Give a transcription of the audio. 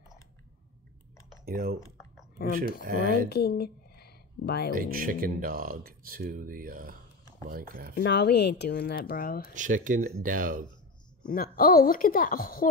You know, we should add a chicken dog to the Minecraft. No, we ain't doing that, bro. Chicken dog. No. Oh, look at that horse.